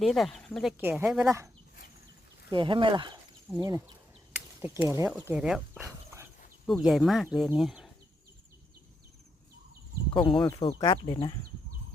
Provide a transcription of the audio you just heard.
นี่แหละมันจะแก่ให้ไหมล่ะ แก่ให้ไหมล่ะ อันนี้นะ แต่แก่แล้วแก่แล้ว ลูกใหญ่มากเลยอันนี้ กล้องก็ไม่โฟกัสเลยนะ